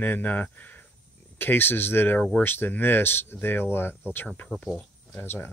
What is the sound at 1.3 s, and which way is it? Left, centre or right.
Speech, left.